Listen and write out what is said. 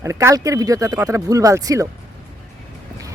মানে কালকের ভিডিওটাতে কথাটা ভুলভাল ছিল।